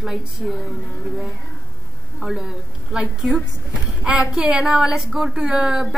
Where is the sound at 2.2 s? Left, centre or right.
Centre.